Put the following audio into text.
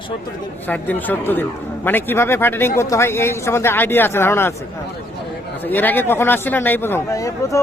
70 দিন। 60 দিন 70 দিন। মানে কিভাবে ফ্যাটেনিং করতে হয় এই সম্বন্ধে আইডিয়া আছে, ধারণা আছে? আচ্ছা, এর আগে কখনো আসছিলেন না এই প্রথম? প্রথম।